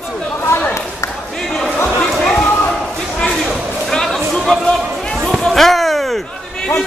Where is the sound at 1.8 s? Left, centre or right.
Centre.